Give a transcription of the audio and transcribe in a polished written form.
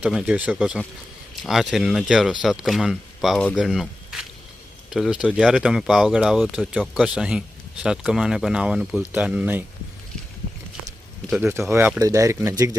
તમે જોઈ શકો છો, આ છે નજારો સાતકમાન પાવાગઢનો. તો દોસ્તો, જ્યારે તમે પાવાગઢ આવો તો ચોક્કસ અહીં સાતકમાને પણ આવવાનું ભૂલતા નહીં. તો દોસ્તો, હવે આપણે ડાયરેક્ટ નજીક.